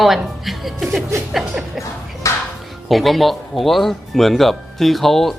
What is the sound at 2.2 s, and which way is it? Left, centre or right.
Music, left.